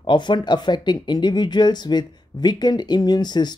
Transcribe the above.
often affecting individuals with weakened immune systems.